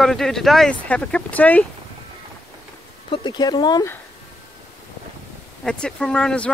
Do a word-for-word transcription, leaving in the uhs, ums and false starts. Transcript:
Got to do today is have a cup of tea, put the kettle on. That's it from Rhona's.